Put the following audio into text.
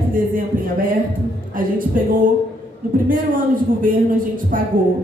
Exemplo em aberto, a gente pegou, no primeiro ano de governo, a gente pagou.